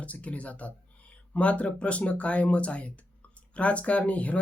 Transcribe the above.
खर्च केले जातात. मात्र प्रश्न कायमच आहेत. राजकारणी.